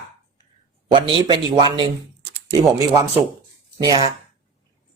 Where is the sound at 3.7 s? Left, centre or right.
Centre.